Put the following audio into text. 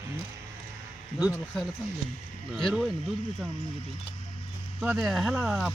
दूध खायला चांगलं आहे. हिरवं आहे ना, दूध बी चांगलं निघते. तो आता ह्याला.